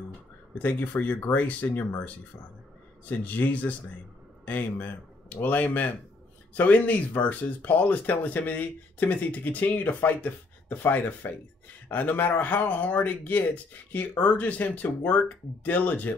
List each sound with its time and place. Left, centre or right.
0.6 s speech: left
3.1 s speech: left